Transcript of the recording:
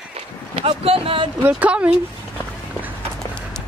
I'm coming. We're coming.